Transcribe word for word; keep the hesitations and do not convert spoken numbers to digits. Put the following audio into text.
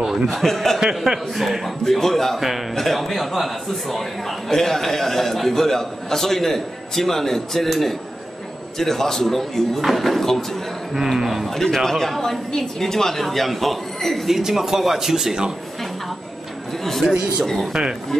文。手忙袂配合，脚没有乱了，是手很忙。哎呀哎呀哎呀，袂配合。啊，所以呢，这马呢，这个呢，这个法术拢由阮来控制啊。嗯，啊，你这马念，你这马念吼，你这马看我的手势吼。好。你欲翕相吼。